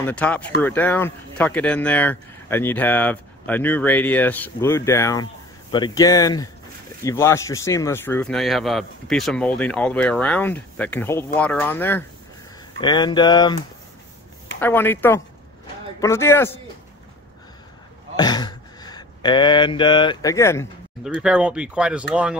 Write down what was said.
On the top, screw it down, tuck it in there, and you'd have a new radius glued down. But again, you've lost your seamless roof. Now you have a piece of molding all the way around that can hold water on there. And hi, Juanito. Buenos dias. And again, the repair won't be quite as long.